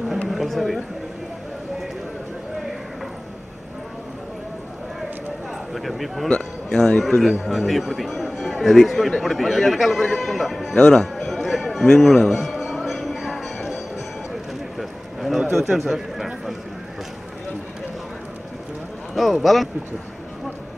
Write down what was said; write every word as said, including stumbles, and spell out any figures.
Compulsory. Okay, మీ phone ఇప్పుడు అది ఇప్పుడు అది ఎవరా? మేము కూడా వచ్చి వచ్చాను సార్. ఓ బాల.